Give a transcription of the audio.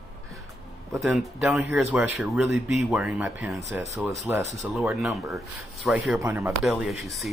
But then down here is where I should really be wearing my pants at, so it's less, it's a lower number. It's right here up under my belly, as you see.